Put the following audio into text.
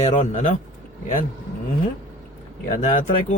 Meron, ano? Yan. Yan, na try ko.